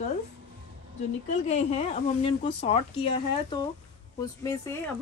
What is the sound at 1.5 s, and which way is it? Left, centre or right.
Speech, centre.